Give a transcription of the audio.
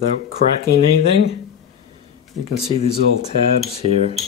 Without cracking anything, you can see these little tabs here.